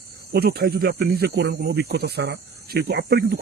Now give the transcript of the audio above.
অযথায় যদি আপনি নিজে করেন কোনো অভিজ্ঞতা ছাড়া, সেহেতু আপনার কিন্তু।